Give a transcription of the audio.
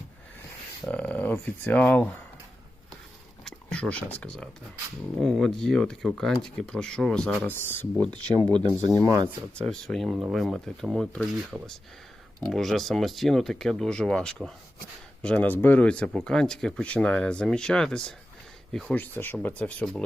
Офіціал. Що ще сказати? Ну, от є отакі кантики, про що зараз буде, чим будемо займатися. Це все іменно вимити, тому і проїхалось. Бо вже самостійно таке дуже важко. Вже назбирується по кантиках, починає замічатись. І хочеться, щоб це все було.